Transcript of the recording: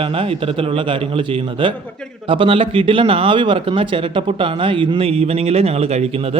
ഇത്തരത്തിലുള്ള കാര്യങ്ങൾ ചെയ്യുന്നത്. അപ്പോൾ നല്ല കിടിലൻ ആവി പറക്കുന്ന ചിരട്ടപ്പുട്ടാണ് ഇന്ന് ഈവനിങ്ങിൽ ഞങ്ങൾ കഴിക്കുന്നത്.